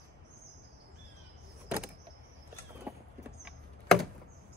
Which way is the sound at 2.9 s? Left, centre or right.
Centre.